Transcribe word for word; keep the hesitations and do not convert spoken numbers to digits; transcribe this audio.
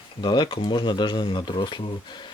Далеко можна навіть на дорослу.